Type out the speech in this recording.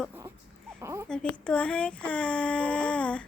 พลิกตัวให้ค่ะ